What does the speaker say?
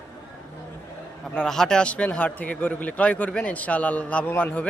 আপনারা হাটে আসবেন, হাট থেকে গরুগুলি ক্রয় করবেন, ইনশাআল্লাহ লাভবান হবে।